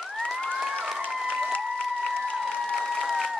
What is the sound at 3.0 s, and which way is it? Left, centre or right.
Applause, centre.